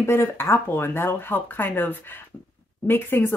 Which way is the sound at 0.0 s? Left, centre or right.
Left.